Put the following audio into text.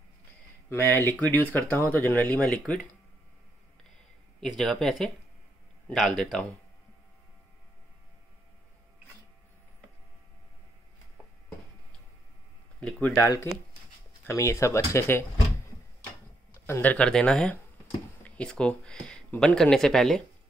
मैं liquid use करता हूँ तो जनरली मैं लिक्विड इस जगह पे ऐसे डाल देता हूँ। लिक्विड डाल के हमें ये सब अच्छे से अंदर कर देना है। इसको बंद करने से पहले।